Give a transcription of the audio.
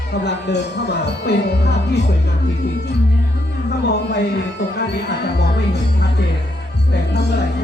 กำลังเดินเข้ามาเป็นภาพที่สวยงามจริงๆ ถ้ามองไปตรงด้านนี้อาจจะมองไม่เห็นชัดเจน แต่ถ้าเมื่อไหร่